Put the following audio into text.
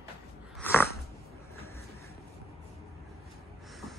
(no speech)